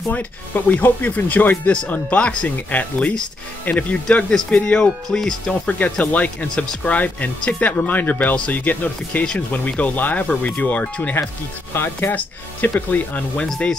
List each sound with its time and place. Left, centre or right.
0.1 s speech: left
1.7 s speech: left
4.8 s speech: centre
5.5 s speech: left
11.7 s speech: left
12.1 s speech: left